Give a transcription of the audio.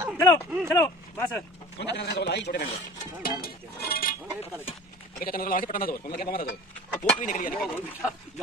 چلو، چلو، بس۔ ہن چاچا نظر لائی چھوٹے پنڈ دا۔ اگے چاچا نظر لا سی پٹاں دا زور، ہن لگیا باہواں دا زور۔ اوہ بک وی نکلی آ نکی جیہی۔